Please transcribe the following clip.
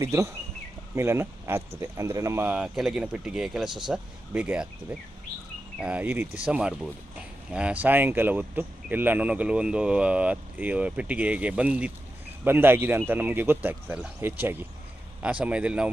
ಇದ್ದರೂ ಮಿಲನ ಆಗ್ತದೆ. ಅಂದರೆ ನಮ್ಮ ಕೆಳಗಿನ ಪೆಟ್ಟಿಗೆಯ ಕೆಲಸ ಸಹ ಬೇಗ ಆಗ್ತದೆ. ಈ ರೀತಿ ಸಹ ಮಾಡ್ಬೋದು. ಸಾಯಂಕಾಲ ಹೊತ್ತು ಎಲ್ಲ ನೊಣಗಳು ಒಂದು ಪೆಟ್ಟಿಗೆಗೆ ಬಂದಾಗಿದೆ ಅಂತ ನಮಗೆ ಗೊತ್ತಾಗ್ತದಲ್ಲ ಹೆಚ್ಚಾಗಿ. ಆ ಸಮಯದಲ್ಲಿ ನಾವು.